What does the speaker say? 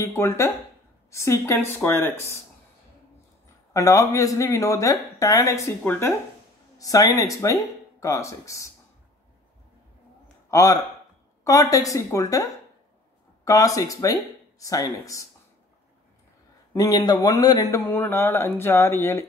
Equal to secant square x, and obviously we know that tan x equal to sin x by cos x or cot x equal to cos x by sin x. நீங்கள் இந்த 1 2 3 4 5 6 7.